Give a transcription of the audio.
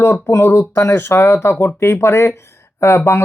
পুনরুত্থানে সহায়তা করতেই পারে। বাংলা।